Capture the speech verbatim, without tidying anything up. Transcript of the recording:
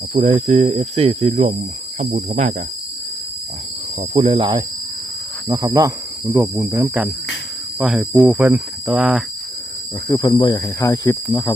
ผู้ใดที่ FC ที่ร่วมทำบุญเข้ามากอะ ขอพูดหลายๆ เนาะครับเนาะมันร่วมบุญไปน้ำกัน ก็ให้ปูเพิ่นแต่ว่า ก็คือเพิ่นบ่อยากให้ถ่ายคลิปเนาะครับ